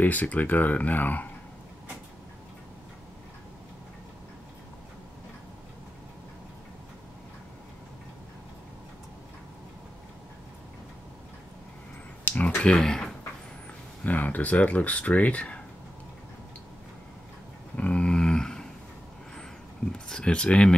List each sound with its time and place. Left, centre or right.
0.0 s speech: left
12.3 s clicking: left
14.0 s speech: left
17.7 s a sound: left
20.1 s speech: centre